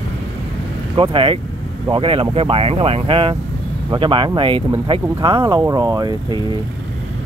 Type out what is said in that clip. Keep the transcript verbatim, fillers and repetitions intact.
Có thể gọi cái này là một cái bảng các bạn ha. Và cái bảng này thì mình thấy cũng khá lâu rồi thì.